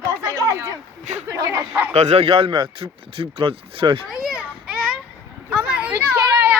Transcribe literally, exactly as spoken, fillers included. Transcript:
Gaza geldim. Gaza gelme. Tüp tüp gaz- şey. Hayır. Eğer ama üç kere.